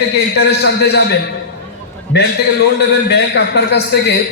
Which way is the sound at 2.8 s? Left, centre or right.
Left.